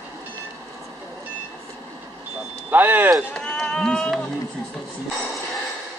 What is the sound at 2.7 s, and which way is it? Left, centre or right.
Vehicle, right.